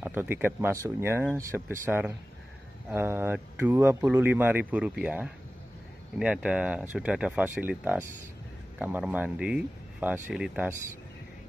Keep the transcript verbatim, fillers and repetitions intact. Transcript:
Atau tiket masuknya sebesar eh, dua puluh lima ribu rupiah. Ini ada sudah ada fasilitas kamar mandi, fasilitas.